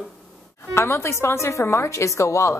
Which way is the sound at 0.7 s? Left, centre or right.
Left.